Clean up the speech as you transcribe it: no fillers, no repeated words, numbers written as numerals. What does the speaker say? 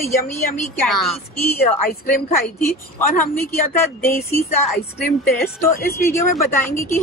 Yummy yummy candies की ice cream खाई थी और हमने किया था देसी सा ice cream test. तो इस वीडियो में बताएंगे कि।